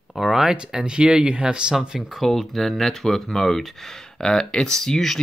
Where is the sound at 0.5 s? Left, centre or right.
Right.